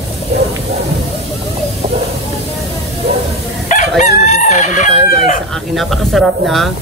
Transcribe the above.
So ayan, mag-start na tayo guys sa aking napakasarap na